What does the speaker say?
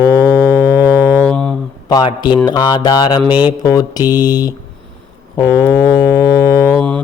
ஓம் பாட்டின் ஆதாரமே போற்றி. ஓம்.